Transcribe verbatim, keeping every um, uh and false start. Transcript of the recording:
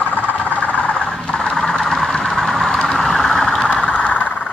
(no speech)